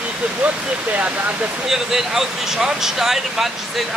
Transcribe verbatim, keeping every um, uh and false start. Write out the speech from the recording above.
Diese Wurzelbärte an der Tiere sehen aus wie Schornsteine, manche sehen